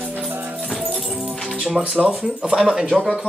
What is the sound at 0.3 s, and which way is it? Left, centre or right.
Music, right.